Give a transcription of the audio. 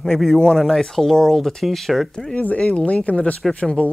Maybe you want a nice Hellorld t-shirt. There is a link in the description below.